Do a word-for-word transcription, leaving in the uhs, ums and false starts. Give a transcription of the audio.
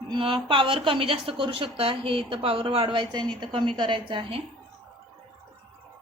Power कमी जास्त करू शकता. हे इथं पॉवर वाढवायचं आहे आणि इथं कमी करायचं आहे.